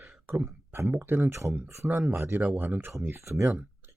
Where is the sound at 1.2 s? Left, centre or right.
Right.